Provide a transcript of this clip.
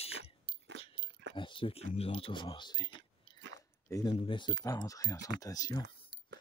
À ceux qui nous ont offensés. Et ne nous laisse pas entrer en tentation.